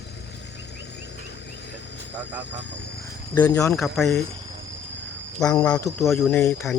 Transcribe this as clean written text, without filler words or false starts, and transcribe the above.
เดินย้อนกลับไป วางวาล์วทุกตัวอยู่ในฐาน